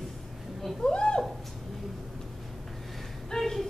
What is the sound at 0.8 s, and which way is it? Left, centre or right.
Speech, left.